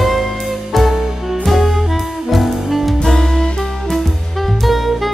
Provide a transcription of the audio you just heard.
(no speech)